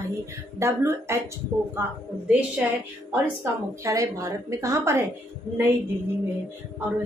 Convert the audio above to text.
ही WHO का उद्देश्य है। और इसका मुख्यालय भारत में कहाँ पर है? नई दिल्ली में है। और।